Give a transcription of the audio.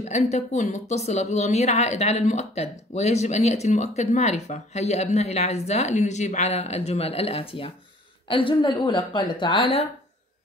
أن تكون متصلة بضمير عائد على المؤكد، ويجب أن يأتي المؤكد معرفة. هيا أبنائي الأعزاء لنجيب على الجمل الآتية. الجملة الأولى قال تعالى: